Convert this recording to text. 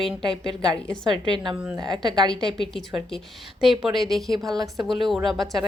টাইপের গাড়ি, sorry train নাম, একটা গাড়ি টাইপের কিছু আর কি। তো এরপরে দেখে ভালো লাগছে বলে ওরা বাচ্চারা।